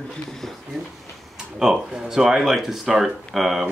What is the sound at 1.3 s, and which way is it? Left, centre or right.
Speech, centre.